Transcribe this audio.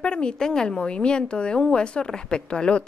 Permiten el movimiento de un hueso respecto al otro.